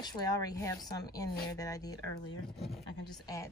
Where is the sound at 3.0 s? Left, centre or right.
Centre.